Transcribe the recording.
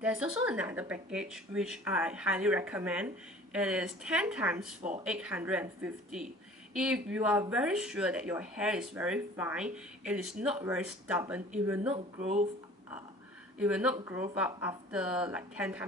There's also another package which I highly recommend. It is 10 times for 850. If you are very sure that your hair is very fine, it is not very stubborn, it will not grow up after like 10 times.